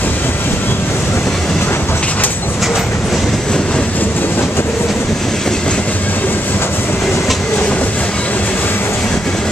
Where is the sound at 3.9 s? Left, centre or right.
Left.